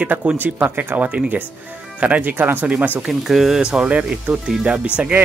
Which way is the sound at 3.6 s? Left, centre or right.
Centre.